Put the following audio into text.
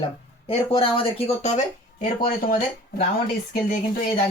এরপরে আমাদের কি করতে হবে, এরপরে তোমাদের রাউন্ড স্কেল দিয়ে কিন্তু এই দাগ।